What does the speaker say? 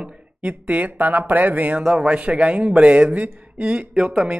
IT, tá na pré-venda, vai chegar em breve e eu também.